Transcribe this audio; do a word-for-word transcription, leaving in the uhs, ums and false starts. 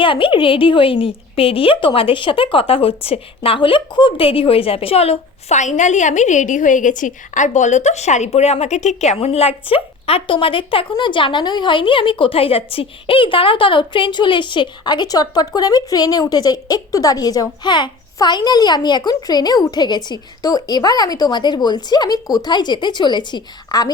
আমি রেডি হইনি, বেরিয়ে তোমাদের সাথে কথা হচ্ছে, না হলে খুব দেরি হয়ে যাবে। চলো, ফাইনালি আমি রেডি হয়ে গেছি। আর বলো তো, শাড়ি পরে আমাকে ঠিক কেমন লাগছে? আর তোমাদের তো এখনও জানানোই হয়নি আমি কোথায় যাচ্ছি। এই দাঁড়াও দাঁড়াও, ট্রেন চলে এসছে, আগে চটপট করে আমি ট্রেনে উঠে যাই, একটু দাঁড়িয়ে যাও। হ্যাঁ, ফাইনালি আমি এখন ট্রেনে উঠে গেছি। তো এবার আমি তোমাদের বলছি আমি কোথায় যেতে চলেছি। আমি।